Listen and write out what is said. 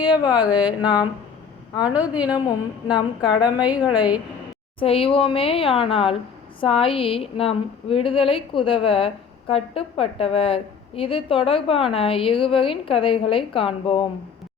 கூறியவாறு நாம் அனுதினமும் நம் கடமைகளை செய்வோமேயானால் சாயி நம் விடுதலைக்குதவ கட்டுப்பட்டவர். இது தொடர்பான இருவரின் கதைகளை காண்போம்.